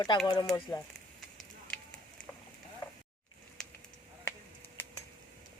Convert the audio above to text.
গোটা গরম মশলা।